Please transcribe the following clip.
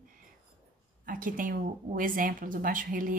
Aqui tem o exemplo do baixo relevo.